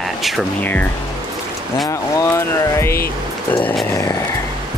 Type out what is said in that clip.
Hatch from here. That one right there.